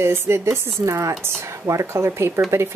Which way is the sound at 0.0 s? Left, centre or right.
Right.